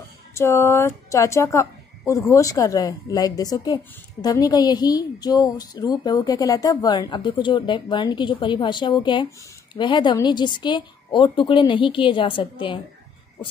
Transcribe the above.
चाचा का उद्घोष कर रहा है, like this. Okay, ध्वनि का यही जो रूप है वो क्या कहलाता है? वर्ण। अब देखो जो वर्ण की जो परिभाषा है वो क्या है? वह ध्वनि जिसके और टुकड़े नहीं किए जा सकते हैं।